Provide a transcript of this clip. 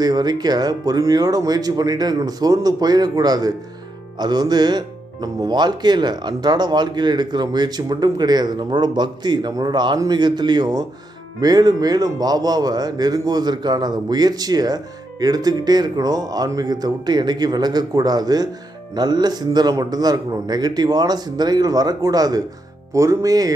வரைக்கும் பொறுமையோட முயற்சி பண்ணிகிட்டே இருக்கணும், சோர்ந்து போயிடக்கூடாது. அது வந்து நம்ம வாழ்க்கையில், அன்றாட வாழ்க்கையில் எடுக்கிற முயற்சி மட்டும் கிடையாது, நம்மளோட பக்தி, நம்மளோட ஆன்மீகத்துலேயும் மேலும் மேலும் பாபாவை நெருங்குவதற்கான அந்த முயற்சியை எடுத்துக்கிட்டே இருக்கணும். ஆன்மீகத்தை விட்டு என்னைக்கு விலகக்கூடாது. நல்ல சிந்தனை மட்டும்தான் இருக்கணும், நெகட்டிவான சிந்தனைகள் வரக்கூடாது. பொறுமையை.